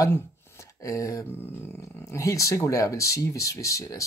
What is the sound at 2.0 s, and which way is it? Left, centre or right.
Speech, left.